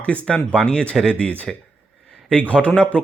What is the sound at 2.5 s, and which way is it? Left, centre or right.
Speech, left.